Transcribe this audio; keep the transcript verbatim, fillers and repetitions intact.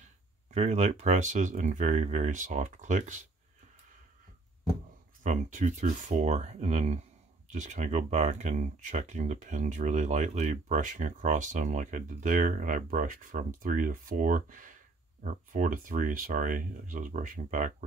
Very light presses and very, very soft clicks from two through four, and then just kind of go back and checking the pins really lightly, brushing across them like I did there. And I brushed from three to four, or four to three, sorry, because I was brushing backwards.